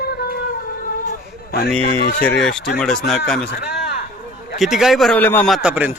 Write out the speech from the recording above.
आणि शरीरयष्टी मडसनाळ कामेसर. किती गाई भरवले मामा आतापर्यंत?